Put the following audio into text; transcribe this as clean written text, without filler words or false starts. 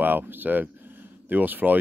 Well. So the horseflies.